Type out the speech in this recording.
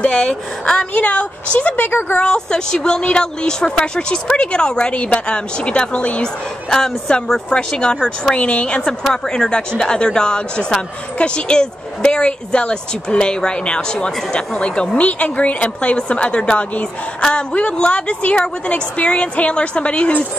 Day. You know, she's a bigger girl, so she will need a leash refresher. She's pretty good already, but she could definitely use some refreshing on her training and some proper introduction to other dogs, just because she is very zealous to play right now. She wants to definitely go meet and greet and play with some other doggies. We would love to see her with an experienced handler, somebody who's